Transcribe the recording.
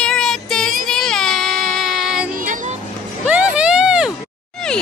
Here at Disneyland! Woohoo! Hey!